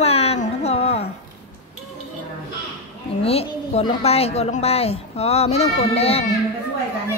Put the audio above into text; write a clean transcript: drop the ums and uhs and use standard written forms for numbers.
วางก็พอ อย่างนี้กดลงไปกดลงไป พอไม่ต้องกดแรง มันก็ช่วยกัน